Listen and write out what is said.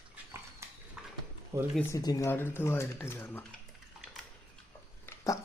ഒരു visiting card എടുത്ത് വായിലിട്ട് കാരണം.